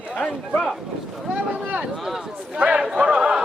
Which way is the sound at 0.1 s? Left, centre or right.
Left.